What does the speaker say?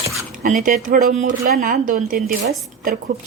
आणि ते थोडं मुरलं ना 2-3 दिवस तर खूप.